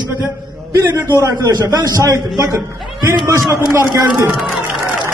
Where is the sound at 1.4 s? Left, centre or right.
Right.